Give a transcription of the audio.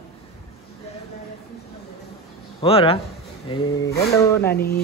हो र? ए हेलो नानी।